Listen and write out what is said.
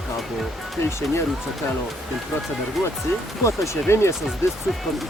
Abo kej sie niy rōb cokelo tyn proceder w ôcy, bo to sie wymieszo z bystrzōwkōm i